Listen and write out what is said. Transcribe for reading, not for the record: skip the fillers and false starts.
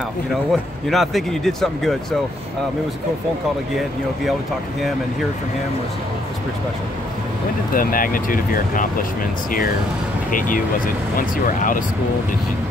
You know, what, you're not thinking you did something good. So it was a cool phone call to get, be able to talk to him and hear it from him was pretty special. When did the magnitude of your accomplishments here hit you? Was it once you were out of school? Did you